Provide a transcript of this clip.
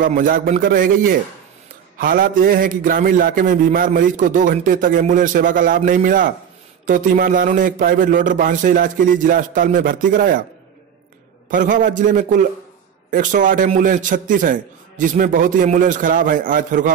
मजाक बनकर रह गई है। हालात ये हैं कि ग्रामीण इलाके में बीमार मरीज को 2 घंटे तक एम्बुलेंस सेवा का लाभ नहीं मिला तो तीमारदारों ने एक प्राइवेट लोडर वाहन से इलाज के लिए जिला अस्पताल में भर्ती कराया। फर्रुखाबाद जिले में कुल 108 एम्बुलेंस 36 हैं, जिसमें बहुत ही एम्बुलेंस खराब है। आज फर्रुखाबाद।